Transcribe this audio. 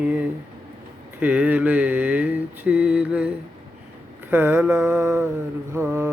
খেলেছিলে খেলার ঘরে।